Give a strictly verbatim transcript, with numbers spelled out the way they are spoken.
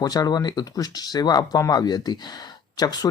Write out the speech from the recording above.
પહોંચાડવાની ઉત્કૃષ્ટ સેવા આપવામાં આવી હતી. ચક્ષુ.